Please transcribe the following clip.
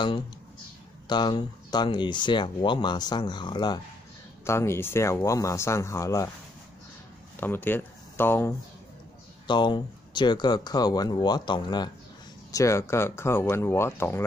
等一下，我马上好了。等一下，我马上好了。តមកទៀត懂懂，这个课文我懂了。这个课文我懂了。